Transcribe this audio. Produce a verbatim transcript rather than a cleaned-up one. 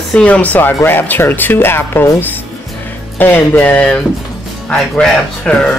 See them, so I grabbed her two apples, and then I grabbed her.